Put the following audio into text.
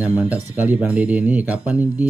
Mantap sekali Bang Dede ini. Kapan ini?